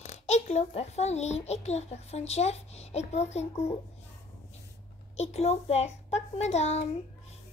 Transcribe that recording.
Ik loop weg van Lien, ik loop weg van Jeff. Ik wil geen koe. Ik loop weg, pak me dan.